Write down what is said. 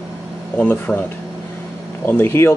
on the front. On the heel